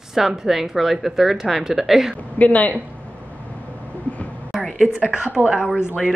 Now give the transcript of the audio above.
Something for like the third time today. Good night. All right, it's a couple hours later.